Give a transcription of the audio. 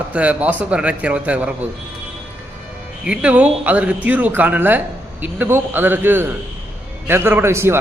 அடுத்த மாதம் 2026 வரப்போகுது. இன்னமும் அதற்கு தீர்வு காணலை. இன்னமும் அதற்கு நிரந்தரமான விஷயம்.